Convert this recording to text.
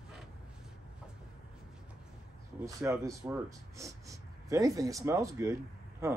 We'll see how this works. If anything, it smells good. Huh.